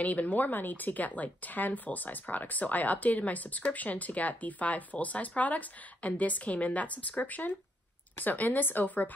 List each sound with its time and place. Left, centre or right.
0.0 s speech: left